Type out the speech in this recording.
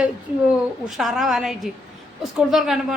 ഉഷാറാവാനായിട്ട് school തുറക്കാനും.